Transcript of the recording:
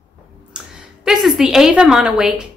This is the Ava Monowake